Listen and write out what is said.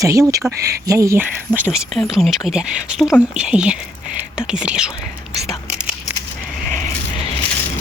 Ця гілочка, я її, бачите, ось брунючка йде в сторону, я її так і зріжу. Ось так.